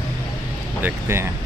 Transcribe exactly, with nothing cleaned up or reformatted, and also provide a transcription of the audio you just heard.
देखते हैं।